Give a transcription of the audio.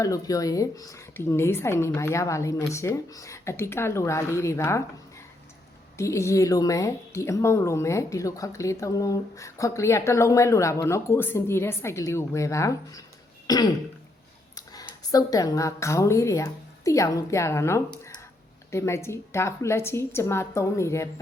လို့ပြောရင်ဒီနေဆိုင်နေမှာရပါလိမ့်မယ်ရှင်။အဓိကလိုတာလေးတွေပါ။ဒီအရည်လိုမယ်ဒီအမှုန့်လိုမယ်ဒီလိုခွက်ကလေးသုံးလုံးခွက်ကလေးကတစ်လုံးပဲလိုတာပေါ့နော်ကိုအဆင်ပြေတဲ့ size ကလေးကိုဝယ်ပါ။စုတ်တံကခေါင်းလေးတွေကတိအောင်လို့ပြတာနော်ဒီမဲ့ကြည့်ဒါအခုလက်ချီကျမသုံးနေတဲ့။